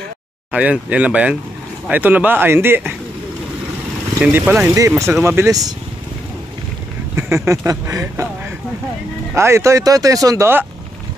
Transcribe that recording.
Ayan, yan na ba yan? Ay, ito na ba? Ay, hindi. Hindi pala, hindi. Masyado mabilis. Ah, ito yung sundo.